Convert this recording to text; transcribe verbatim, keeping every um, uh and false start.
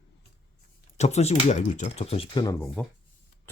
접선식 우리 알고 있죠? 접선식 표현하는 방법.